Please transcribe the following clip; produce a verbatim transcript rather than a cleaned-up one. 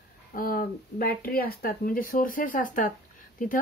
Battery असतात, म्हणजे sources असतात, तिथं.